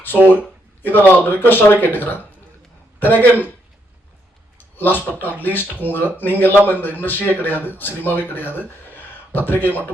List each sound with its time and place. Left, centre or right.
0.3 s speech: left
4.8 s speech: left
8.3 s a sound: left
9.5 s speech: left